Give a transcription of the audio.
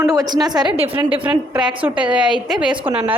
నుండి వచ్చినా సరే different different track suit అయితే వేసుకున్నారు.